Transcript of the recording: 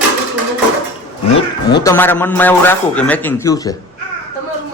હું તો મારા મનમાં એવું રાખું કે મેચિંગ થયું છે. તમારું.